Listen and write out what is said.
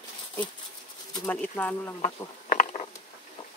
Eh, yung maliit na ano lang bato.